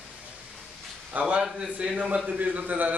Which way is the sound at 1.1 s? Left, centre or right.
Right.